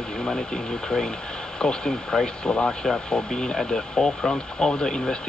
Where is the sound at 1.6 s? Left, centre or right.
Centre.